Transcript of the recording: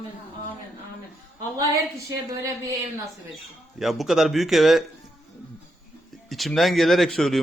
Amin, amin. Allah her kişiye böyle bir ev nasip etsin. Ya bu kadar büyük eve içimden gelerek söylüyorum.